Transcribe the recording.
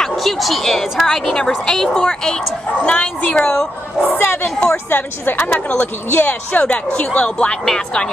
How cute she is. Her ID number is A4890747. She's like, I'm not gonna look at you. Yeah, show that cute little black mask on